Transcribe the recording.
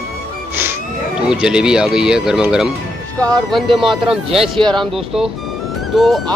तो जलेबी आ गई है गर्मा गर्म। नमस्कार, वंदे मातरम, जय सिया राम दोस्तों। तो।